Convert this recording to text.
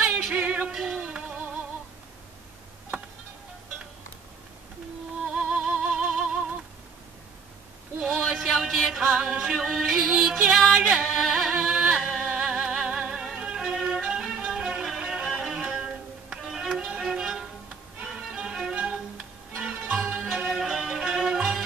是祸。我小姐堂兄一家人。